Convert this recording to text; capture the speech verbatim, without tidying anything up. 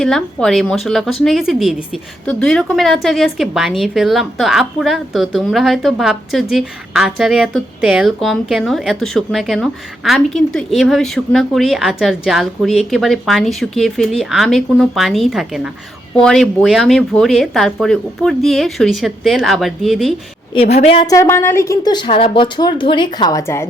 দিলাম, পরে মশলা কষানো গেছে, দিয়ে দিছি। তো দুই রকমের আচারই আজকে বানিয়ে ফেললাম। তো আপুরা, তো তোমরা হয়তো ভাবছো যে আচারে এত তেল কম কেন, এত শুকনা কেন? আমি কিন্তু এভাবে শুকনা করি আচার জাল করি, একেবারে পানি শুকিয়ে ফেলি, আমে কোনো পানিই থাকে না। পরে বয়ামে ভরে তারপরে উপর দিয়ে সরিষার তেল আবার দিয়ে দিই। এভাবে আচার বানালে কিন্তু সারা বছর ধরে খাওয়া যায়।